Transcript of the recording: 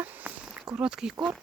Короткий корм.